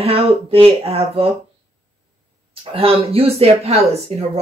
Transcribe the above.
How they have used their powers in a